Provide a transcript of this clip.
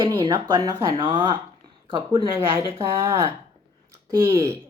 นี้เนาะก่อนเนาะค่ะเนาะขอบคุณหลายๆเด้อค่ะ ที่